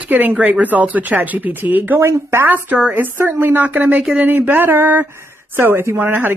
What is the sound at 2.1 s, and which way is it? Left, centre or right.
Speech, right.